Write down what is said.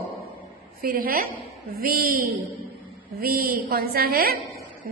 फिर है we. We कौन सा है?